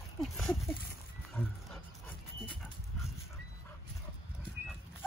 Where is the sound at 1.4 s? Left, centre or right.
Centre.